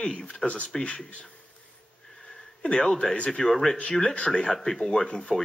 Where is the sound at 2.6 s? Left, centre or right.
Centre.